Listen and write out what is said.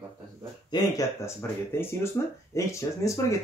Kattasi 1. Eng kattasi 1 ga teng sinusni, eng kichkinasi minus 1 ga.